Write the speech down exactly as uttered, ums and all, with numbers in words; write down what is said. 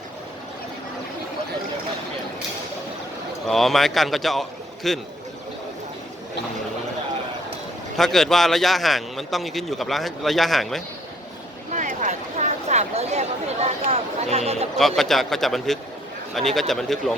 อ๋อไม้กั้นก็จะออกขึ้น อืม ถ้าเกิดว่าระยะห่างมันต้องขึ้นอยู่กับระระยะห่างไหม ไม่ค่ะ ถ้าจับแล้วแยกประเภทได้ก็ไม้ อืม กั้นก็จะ ก็ก็จะก็จะบันทึก อันนี้ก็จะบันทึกลง